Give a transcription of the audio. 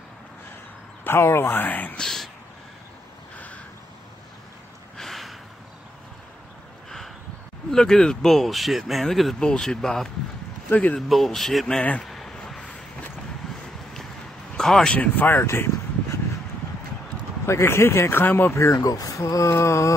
Power lines. Look at this bullshit, man. Look at this bullshit, Bob. Look at this bullshit, man. Caution, fire tape. Like a kid can't climb up here and go, fuck.